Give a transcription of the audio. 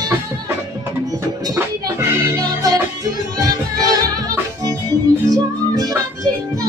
Tidak bertulang, ucapan cinta.